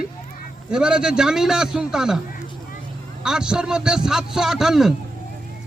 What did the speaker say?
এবার হচ্ছে জামিলা সুলতানা, 800-র মধ্যে 758।